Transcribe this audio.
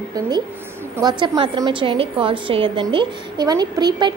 ఉంటుంది. వాట్సాప్ మాత్రమే చేయండి, కాల్స్ చేయొద్దండి. ఇవన్నీ ప్రీపెయిడ్.